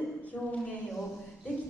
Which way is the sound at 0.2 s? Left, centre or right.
Left.